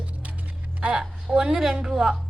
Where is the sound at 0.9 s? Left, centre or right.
Centre.